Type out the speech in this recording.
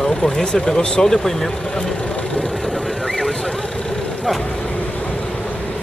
A ocorrência pegou só o depoimento do caminhoneiro. Foi isso aí.